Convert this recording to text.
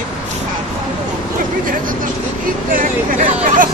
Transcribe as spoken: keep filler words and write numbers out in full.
Mitä?